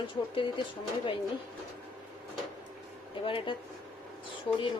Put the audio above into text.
ঝরতে দিতে সময় পাইনি। এবার এটা সরিয়ে।